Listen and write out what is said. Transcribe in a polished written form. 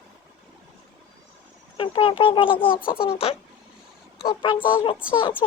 পুরোপুরি গলে গিয়েছে চিনিটা। তো এই পর্যায়ে হচ্ছে।